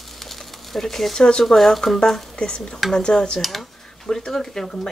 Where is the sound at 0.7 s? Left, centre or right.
Centre.